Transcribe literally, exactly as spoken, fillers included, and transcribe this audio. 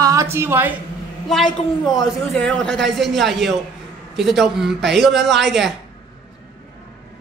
阿志偉拉弓喎，少少，我睇睇先，呢下要，其實就唔俾咁樣拉嘅。